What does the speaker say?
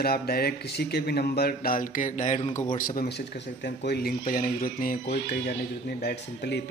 आप डायरेक्ट किसी के भी नंबर डाल के डायरेक्ट उनको व्हाट्सएप पे मैसेज कर सकते हैं। कोई लिंक पर जाने की जरूरत नहीं है, कोई कहीं जाने की जरूरत नहीं है, डायरेक्ट सिंपली।